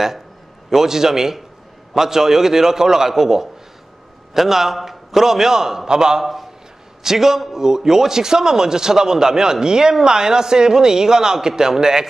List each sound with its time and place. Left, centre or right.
0.7 s a man's voice: centre